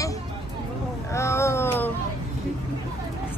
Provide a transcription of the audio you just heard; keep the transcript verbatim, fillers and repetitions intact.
Oh.